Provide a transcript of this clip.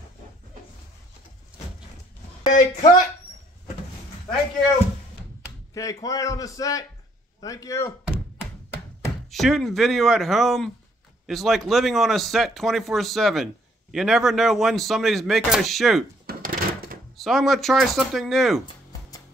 Okay, cut! Thank you. Okay, quiet on the set. Thank you. Shooting video at home is like living on a set 24/7. You never know when somebody's making a shoot. So I'm going to try something new.